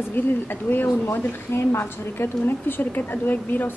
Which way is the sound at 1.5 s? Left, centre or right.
Left.